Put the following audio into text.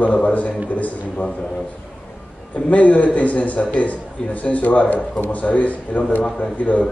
Cuando aparecen intereses encontrados. En medio de esta insensatez, Inocencio Vargas, como sabéis, el hombre más tranquilo del